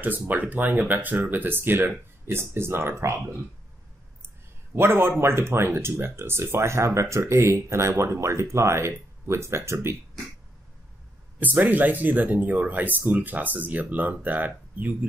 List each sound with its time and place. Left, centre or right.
0.0 s speech: right
4.7 s speech: right
11.3 s speech: right